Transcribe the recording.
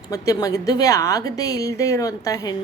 ಮತ್ತು ಮದುವೆ ಆಗದೆ ಇಲ್ಲದೆ ಇರುವಂಥ.